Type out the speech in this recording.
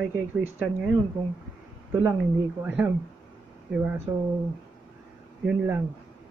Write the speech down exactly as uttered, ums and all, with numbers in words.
Kay Christian ngayon kung ito lang, hindi ko alam. Diba? So, yun lang.